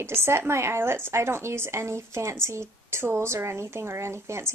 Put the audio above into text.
To set my eyelets, I don't use any fancy tools or anything or any fancy